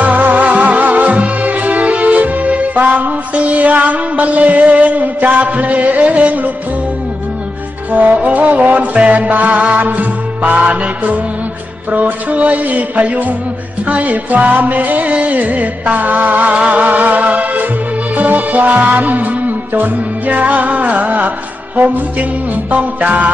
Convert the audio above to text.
ฟังเสียงบรรเลงจากเพลงลูกทุ่ง ขอวอนแฟนบ้านป่าในกรุงโปรดช่วยพยุงให้ความเมตตา เพราะความจนยากผมจึงต้องจา